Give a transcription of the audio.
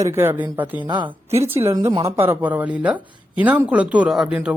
இருக்கு அப்படின்னு பார்த்தீங்கன்னா, திருச்சியிலேருந்து மணப்பாறை போகிற வழியில் இனாம்குளத்தூர் அப்படின்ற